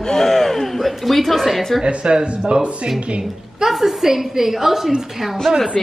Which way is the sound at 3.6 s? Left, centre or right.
Centre.